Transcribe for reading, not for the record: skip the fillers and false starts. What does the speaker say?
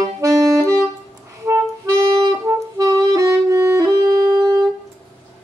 (no speech)